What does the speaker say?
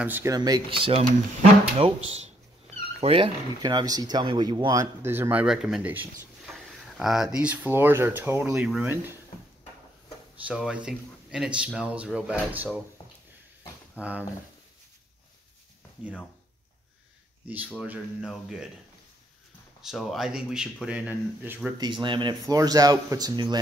I'm just going to make some notes for you. You can obviously tell me what you want. These are my recommendations. These floors are totally ruined. So I think, and it smells real bad. So, these floors are no good. So I think we should put in and just rip these laminate floors out, put some new laminate.